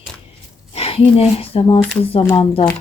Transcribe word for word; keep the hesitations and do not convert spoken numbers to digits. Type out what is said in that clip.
Yine zamansız zamanda.